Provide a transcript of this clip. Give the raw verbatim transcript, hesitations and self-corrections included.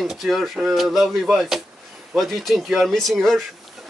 To your uh, lovely wife. What do you think? You are missing her?